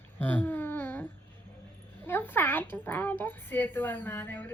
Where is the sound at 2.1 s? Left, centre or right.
Centre.